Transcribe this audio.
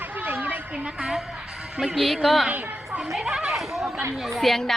ขี้เหล็กนี่ได้กินนะคะ เมื่อกี้ก็ กินไม่ได้ เสียงดัง